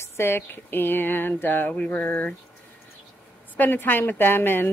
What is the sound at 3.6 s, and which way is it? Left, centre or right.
Speech, left.